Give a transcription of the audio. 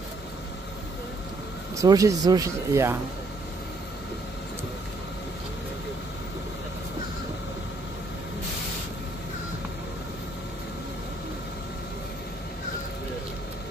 സൂക്ഷിച്ച് സൂക്ഷിച്ച്. യാ.